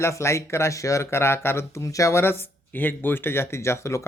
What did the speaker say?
Like करा, share करा, कारण तुमच्यावरच ही एक गोष्ट जास्तीत जास्त लोक.